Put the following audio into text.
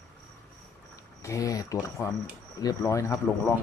โอเค ตรวจความเรียบร้อยนะครับ ลงร่อง